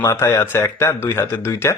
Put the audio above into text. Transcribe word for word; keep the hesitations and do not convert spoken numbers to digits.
মাথায় আছে একটা, দুই হাতে দুইটা।